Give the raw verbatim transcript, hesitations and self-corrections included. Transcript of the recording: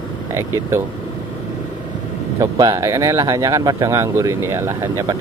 Kayak gitu. Coba, ini lahannya kan pada nganggur ini ya, lahannya pada.